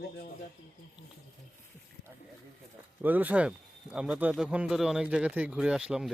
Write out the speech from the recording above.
গজল সাহেব, আমরা তো এতক্ষণ ধরে অনেক জায়গা থেকে ঘুরে আসলাম।